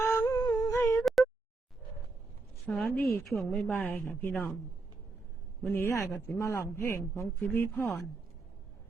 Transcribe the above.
งให้รู้ สวัสดีช่วงบ่ายๆค่ะพี่น้อง วันนี้ยายก็สิมาร้องเพลงของสิริพร